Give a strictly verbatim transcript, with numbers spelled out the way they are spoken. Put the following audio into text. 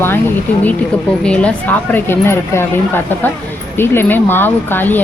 வாங்கிக்கிட்டு வீட்டுக்கு போகையில் சாப்பிட்றதுக்கு என்ன இருக்குது அப்படின்னு பார்த்தப்ப வீட்லையுமே மாவு காலி.